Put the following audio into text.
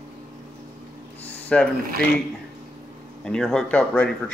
7 feet, and you're hooked up ready for